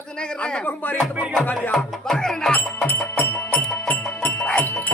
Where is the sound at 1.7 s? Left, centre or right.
Centre.